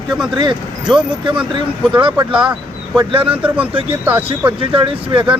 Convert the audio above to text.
मुख्यमंत्री, जो मुख्यमंत्री पुतळा पडल्यानंतर म्हणतोय की ताशी 45 वेगानं.